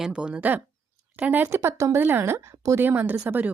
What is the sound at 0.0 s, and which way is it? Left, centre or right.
Speech, centre.